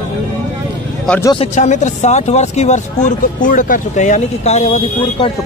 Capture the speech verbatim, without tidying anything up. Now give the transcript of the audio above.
और जो शिक्षा मित्र साठ वर्ष की वर्ष पूर्ण पूर्ण कर चुके हैं, यानी कि कार्य अवधि पूर्ण कर चुके।